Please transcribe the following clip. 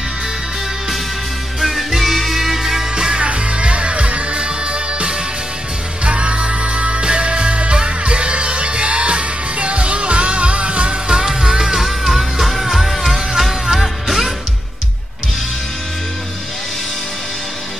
Believe me when I tell you, I'll never do you no harm. They were very successful.